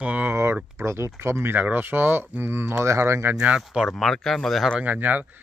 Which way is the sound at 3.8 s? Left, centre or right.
Centre.